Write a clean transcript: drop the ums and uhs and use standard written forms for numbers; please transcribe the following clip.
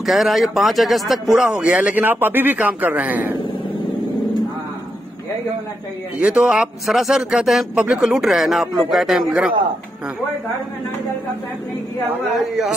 कह रहा है ये 5 अगस्त तक पूरा हो गया है, लेकिन आप अभी भी काम कर रहे हैं। हाँ, यही होना चाहिए। ये तो आप सरासर कहते हैं पब्लिक को लूट रहे हैं ना, आप लोग कहते हैं। हाँ। कोई घर में नल जल का पाइप नहीं किया हुआ है।